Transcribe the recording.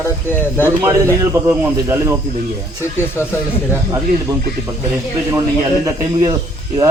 ದುಡ್ಡು ಮಾಡಿದ್ರೆ ನೀನಲ್ಲಿ ಪಕ್ಕ ಹೋಗು ಅಂತಿದ್ದೆ, ಅಲ್ಲಿಂದ ಹೋಗ್ತಿದ್ದೆ ಹಂಗೆ. ಸಿಟಿ ಹೊಸ ಉಳಿಸ್ತೀರಾ? ಅದಕ್ಕೆ ಇಲ್ಲಿ ಬಂದು ಕೂತಿ ಪಕ್ಕದಲ್ಲಿ. ಎಷ್ಟು ಪ್ರೀತಿ ನೋಡಿ ನಿಂಗೆ, ಅಲ್ಲಿಂದ ಕೈ ಮುಗಿಯೋದು ಈಗ.